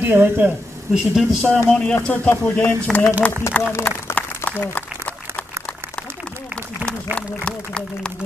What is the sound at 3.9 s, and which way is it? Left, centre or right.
Speech, centre.